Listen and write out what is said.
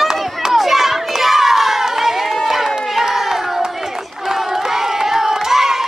Champion!